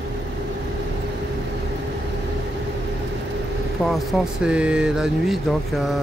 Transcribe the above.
Pour l'instant c'est la nuit, donc.